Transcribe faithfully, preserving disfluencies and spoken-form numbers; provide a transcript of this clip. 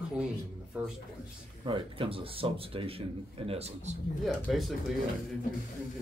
Clean in the first place. Right, becomes a substation in essence. Yeah, basically, and, and, and